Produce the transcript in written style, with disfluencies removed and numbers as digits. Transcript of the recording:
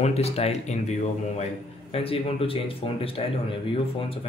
Font style in Vivo mobile. Friends, you want to change font style on your Vivo phone, so